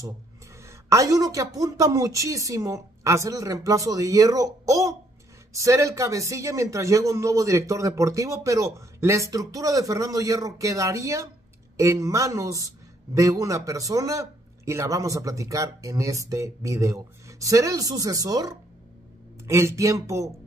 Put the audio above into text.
Hay uno que apunta muchísimo a ser el reemplazo de Hierro o ser el cabecilla mientras llega un nuevo director deportivo, pero la estructura de Fernando Hierro quedaría en manos de una persona y la vamos a platicar en este video. ¿Será el sucesor? El tiempo